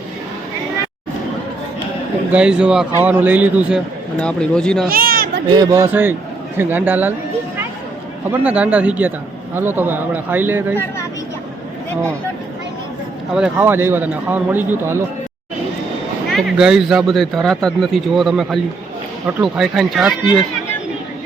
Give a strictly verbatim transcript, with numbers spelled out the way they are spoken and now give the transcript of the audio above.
Guys, આ ખાવાનું લઈ લીધું છે અને આપણી રોજીના એ બસ એ ગાંડાલાલ ખબર ને ગાંડા થઈ ગયા હતા. હાલો તો ભાઈ, આપણે ખાઈ લે ગાઈઝ. હા, આ બધા ખાવા જ આવ્યા હતા ને ખાવાનું મળી ગયું તો હાલો. તો ગાઈઝ, આ બધા ધરાતા જ નથી. જુઓ તમે ખાલી, આટલું ખાઈ ખાઈને છાશ પીએ છે.